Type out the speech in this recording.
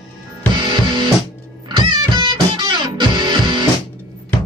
(no speech)